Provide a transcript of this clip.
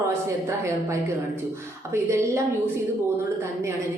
പ്രാവശ്യം എത്ര hair pack കാണിച്ചു. അപ്പോൾ ഇതെല്ലാം യൂസ് ചെയ്ത് പോകുന്നതുകൊണ്ട് തന്നെയാണ്.